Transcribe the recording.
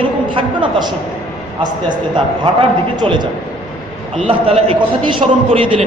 এরকম থাকবে না তার শক্তি, আস্তে আস্তে তার ভাটার দিকে চলে যাবে। আল্লাহ তাআলা এই কথাটি স্মরণ করিয়ে দিলেন।